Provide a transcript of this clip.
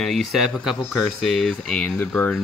You set up a couple curses and the burn.